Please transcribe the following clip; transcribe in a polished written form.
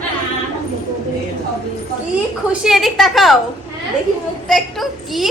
কি খুশি, এদিক তাকাও দেখি মুখটা একটু, কি।